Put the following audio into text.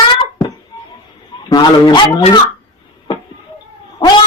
હાલો, અહીંયા ફોન આવ્યો. ઓય.